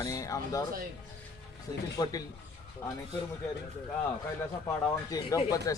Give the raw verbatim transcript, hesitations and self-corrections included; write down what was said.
आणि आमदार सचिन पाटील आणि कर्मचारी हा कैलासा पाडाव आमची ग्रामपंचायत.